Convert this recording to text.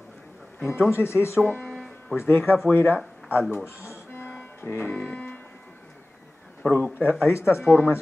Entonces eso pues deja fuera a estas formas.